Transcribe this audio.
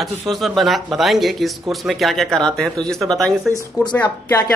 तो सर बताएंगे कि इस कोर्स में क्या क्या कराते हैं। तो जी सर बताएंगे सर, इस कोर्स में आप क्या क्या